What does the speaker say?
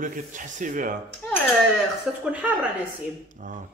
كتحسي بها. خصها تكون حارة نسيم.